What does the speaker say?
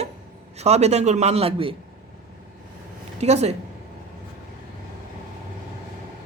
সব ভেদাঙ্কের মান লাগবে, ঠিক আছে?